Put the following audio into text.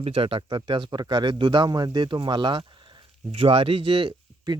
बिचार टाकतात. त्याचप्रकारे दुधामध्ये तुम्हाला ज्वारी जे पीठ.